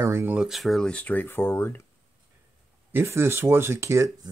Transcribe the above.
Wiring looks fairly straightforward. If this was a kit,